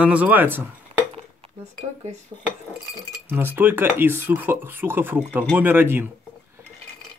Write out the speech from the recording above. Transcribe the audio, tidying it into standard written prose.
Она называется? Настойка из сухофруктов. Настойка из сухофруктов номер 1.